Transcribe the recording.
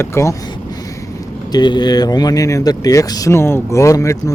કહું કે રોમાનિયાની અંદર ટેક્સનો ગવર્મેન્ટનો.